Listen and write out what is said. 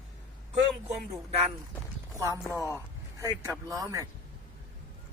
เพิ่มความดุดันความหล่อให้กับล้อแม็ก